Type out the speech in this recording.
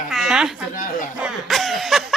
ฮะ ชนะหลัก